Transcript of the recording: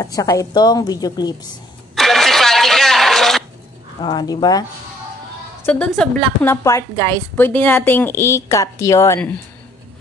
At saka itong video clips. Antipatika. Ah, di ba? So, dun sa black na part, guys, pwede nating i-cut yon.